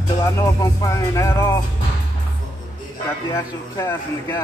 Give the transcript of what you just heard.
Because I know if I'm firing that off, got the actual cast and the gas.